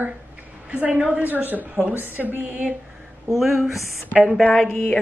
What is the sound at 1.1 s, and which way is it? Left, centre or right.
A woman's voice, right.